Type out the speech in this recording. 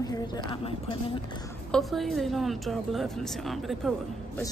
Here at my appointment. Hopefully they don't draw blood from the same arm, but they probably will. But